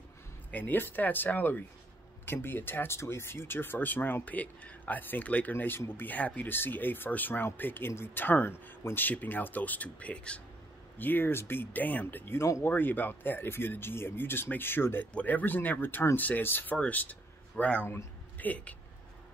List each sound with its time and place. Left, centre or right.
0.5 s speech: left
11.0 s speech: left
17.8 s a sound: left
18.5 s speech: centre